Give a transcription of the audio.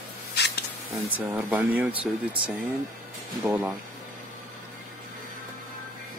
انت 499 دولار.